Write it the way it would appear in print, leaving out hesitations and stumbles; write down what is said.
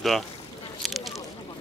Да.